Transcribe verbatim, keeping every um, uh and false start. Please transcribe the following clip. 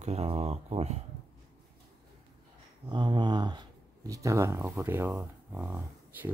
이렇게 나와갖고 아마 이따가 나오고 그래요. 어, 지금.